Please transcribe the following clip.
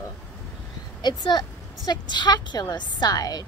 It's a spectacular sight.